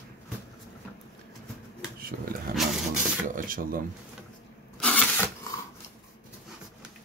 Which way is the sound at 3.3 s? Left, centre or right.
Right.